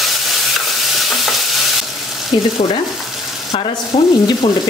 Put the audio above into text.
இது கூட அரை ஸ்பூன் இஞ்சி பூண்டு.